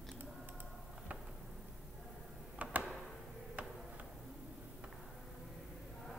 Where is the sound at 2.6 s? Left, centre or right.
Right.